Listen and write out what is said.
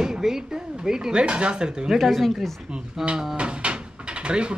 Weight ಜಾಸ್ತಿ ಆಗುತ್ತೆ. Weight also increase. Dry food.